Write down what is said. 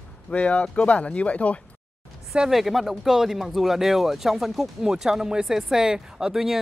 Về cơ bản là như vậy thôi. Xét về cái mặt động cơ thì mặc dù là đều ở trong phân khúc 150cc, tuy nhiên.